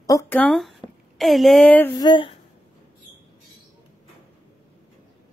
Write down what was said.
Aucun élève.